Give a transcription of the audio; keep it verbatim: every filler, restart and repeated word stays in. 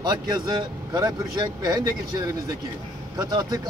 Akyazı, Karapürçek ve Hendek ilçelerimizdeki katı atık